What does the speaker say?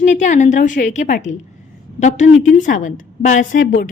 नेते आनंदराव शेळके पाटील, डॉक्टर नितीन सावंत, बाळासाहेब बोढरे.